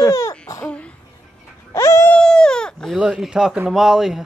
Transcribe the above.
You talking to Molly?